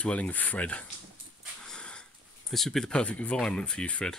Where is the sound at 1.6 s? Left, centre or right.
Centre.